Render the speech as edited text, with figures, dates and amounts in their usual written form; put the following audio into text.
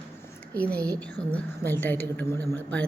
ഈ നെയ്യ് ഒന്ന് മെൽറ്റായിട്ട് കിട്ടുമ്പോൾ നമ്മൾ